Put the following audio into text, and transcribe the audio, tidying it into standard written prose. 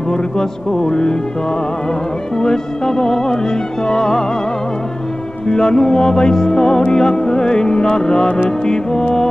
Borgo, ascolta questa volta la nuova storia che narrar ti.